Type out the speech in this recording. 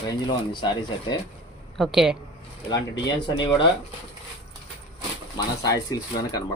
Range లో ఉంది సారీస్ అయితే. ఇలాంటి డిజైన్స్ అన్ని కూడా మన సాయి సిల్క్స్ లోనే.